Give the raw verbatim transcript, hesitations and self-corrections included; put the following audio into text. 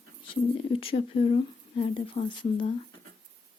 Şimdi üç yapıyorum her defasında.